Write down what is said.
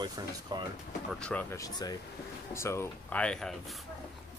Boyfriend's car, or truck, I should say. So I have